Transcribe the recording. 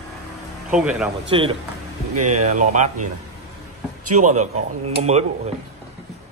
Không thể nào mà chê được những cái lò bát như này, chưa bao giờ có mới bộ rồi.